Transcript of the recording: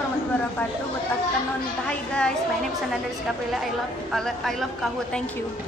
Warahmatullahi wabarakatuh. Good afternoon. Hi guys, my name is Ananda Rizka Aprilia. I love Kahoot. Thank you.